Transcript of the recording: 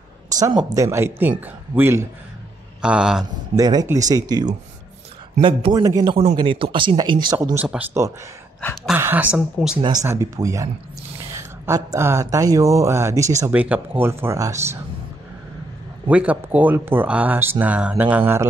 Some of them, I think, will directly say to you, "Nag-born again ako nung ganito kasi nainis ako dun sa pastor." Tahasan pong sinasabi po yan. At tayo, this is a wake-up call for us. Wake-up call for us na nangangaral.